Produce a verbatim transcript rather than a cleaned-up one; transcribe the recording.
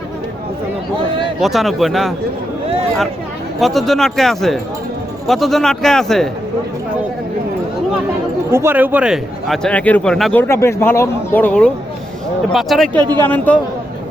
পঁচানব্বই না? আর কতজন আটকায় আছে? কতজন আটকায় আছে? উপরে উপরে। আচ্ছা, একের উপরে না। গরুটা বেশ ভালো, বড় গরু। বাচ্চারা একটু এদিকে আনেন তো।